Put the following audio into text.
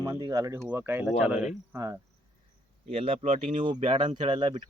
ಮಂದಿಗೆ ಆಲ್ರೆಡಿ ಹೂವು ಕಾಯಿ ಎಲ್ಲ ಚಾಲು ಹೂವು ಅದ ರೀ? ಹಾಂ, ಎಲ್ಲ ಪ್ಲಾಟಿಗೆ ನೀವು ಬ್ಯಾಡ ಅಂತ ಹೇಳೆಲ್ಲ ಬಿಟ್ಟು.